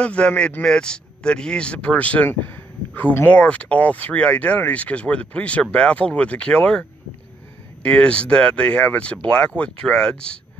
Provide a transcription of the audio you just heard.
Of them admits that he's the person who morphed all three identities, because where the police are baffled with the killer is that they have it's a black with dreads.